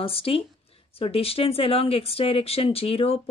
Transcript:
Velocity. So distance along x direction 0.